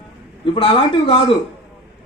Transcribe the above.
ఇప్పుడు అలాంటివి కాదు.